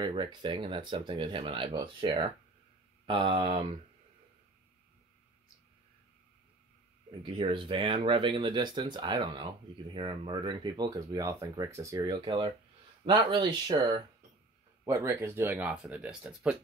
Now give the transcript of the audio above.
Rick thing, and that's something that him and I both share. You can hear his van revving in the distance. I don't know. You can hear him murdering people because we all think Rick's a serial killer. Not really sure what Rick is doing off in the distance. Put